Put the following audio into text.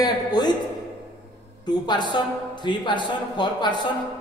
With 2 person, 3 person, 4 person.